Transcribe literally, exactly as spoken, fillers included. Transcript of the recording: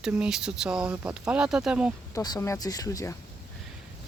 W tym miejscu, co chyba dwa lata temu, to są jacyś ludzie.